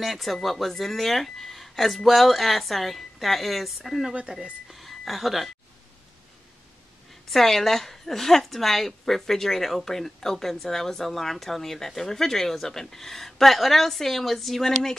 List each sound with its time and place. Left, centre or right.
0.0 s speech: centre
4.3 s speech: centre
4.6 s a sound: centre
7.2 s a woman's voice: centre